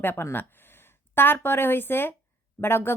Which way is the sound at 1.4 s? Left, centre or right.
Left.